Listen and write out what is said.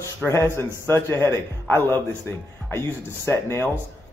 Stress and such a headache. I love this thing. I use it to set nails.